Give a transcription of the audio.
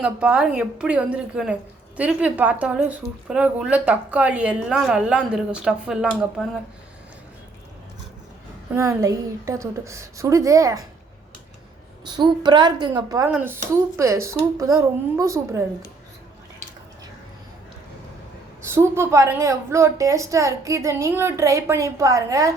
இங்கே பாருங்க எப்படி வந்திருக்குன்னு. திருப்பி பார்த்தாலும் சூப்பராக இருக்குது. உள்ள தக்காளி எல்லாம் நல்லா வந்திருக்கு, ஸ்டஃப் எல்லாம். அங்கே பாருங்க, ஆனால் லைட்டாக தொட்டு சுடுதே, சூப்பராக இருக்குங்க. பாருங்க அந்த சூப்பு தான் ரொம்ப சூப்பராக இருக்குது. சூப்பு பாருங்கள் எவ்வளோ டேஸ்ட்டாக இருக்குது. இதை நீங்களும் ட்ரை பண்ணி பாருங்கள்.